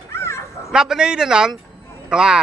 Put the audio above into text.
Naar beneden dan. Klaar.